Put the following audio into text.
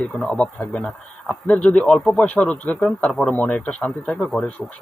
কোনো অভাব থাকবে না। আপনার যদি অল্প পয়সা রোজগার করেন, তারপরে মনে একটা শান্তি থাকবে, ঘরে সুখ।